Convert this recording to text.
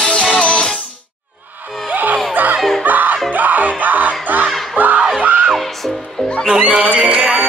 넌 어딜.